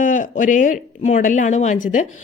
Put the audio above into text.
ഒരേ മോഡലിലാണ് വാങ്ങിച്ചത്.